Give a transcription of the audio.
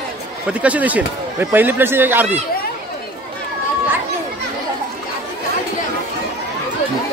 पण ती कशी देशील? म्हणजे पहिली प्लेट अर्धी.